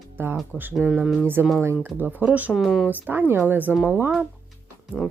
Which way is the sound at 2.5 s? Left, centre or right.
Centre.